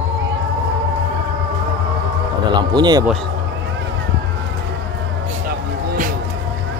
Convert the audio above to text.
Ada lampunya ya, bos.